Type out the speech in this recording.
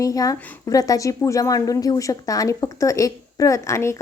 ह्या व्रताची पूजा मांडून घेऊ शकता आणि फक्त एक प्रत आणि एक.